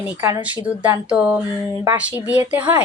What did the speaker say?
কারণ সিঁদুরদান তো বাসি বিয়েতে হয়।